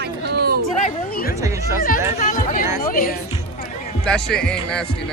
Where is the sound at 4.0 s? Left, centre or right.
Centre.